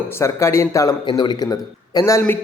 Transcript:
Circadian താളം എന്ന് വിളിക്കുന്നത്. എന്നാൽ മിക്ക